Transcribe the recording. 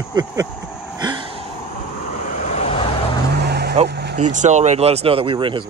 Oh, he accelerated to let us know that we were in his